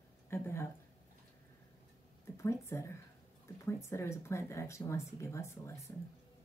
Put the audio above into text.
About the poinsettia. The poinsettia is a plant that actually wants to give us a lesson.